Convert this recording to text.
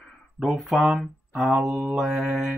Doufám, ale.